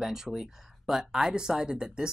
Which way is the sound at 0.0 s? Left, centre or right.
Centre.